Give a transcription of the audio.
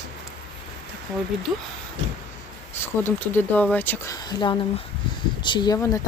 Так, обійду. Сходимо туди до овечок, глянемо, чи є вони там.